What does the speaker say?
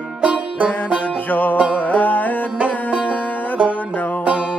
And a joy I had never known.